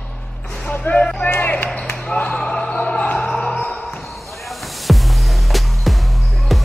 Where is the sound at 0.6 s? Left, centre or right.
Left.